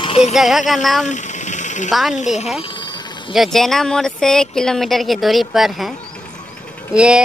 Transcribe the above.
इस जगह का नाम बांडी है, जो जैना मोड़ से 1 किलोमीटर की दूरी पर है। ये।